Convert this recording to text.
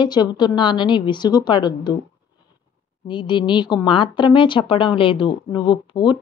చెబుతున్నానని విసుగుపడొద్దు. ఇది నీకు మాత్రమే చెప్పడం లేదు. నువ్వు.